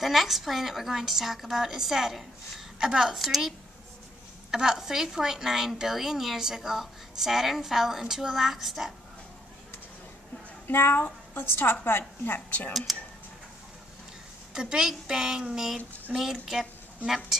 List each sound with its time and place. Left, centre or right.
0.0 s a woman's voice: centre
10.7 s a woman's voice: left
12.9 s a woman's voice: centre
14.5 s a woman's voice: centre